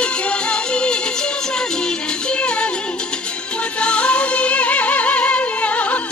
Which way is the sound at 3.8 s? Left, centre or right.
Left.